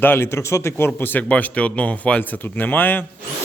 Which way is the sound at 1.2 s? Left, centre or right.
Left.